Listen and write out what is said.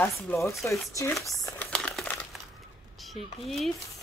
Last vlog. So it's chips. Chippies.